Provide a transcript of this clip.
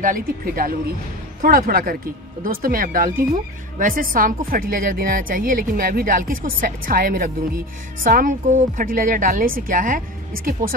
डाली थी, फिर डालूंगी थोड़ा थोड़ा करके। तो दोस्तों मैं अब डालती हूँ। वैसे शाम को फर्टिलाइजर देना चाहिए, लेकिन मैं अभी डाल के इसको छाया में रख दूंगी। शाम को फर्टिलाइजर डालने से क्या है, इसके पोषक।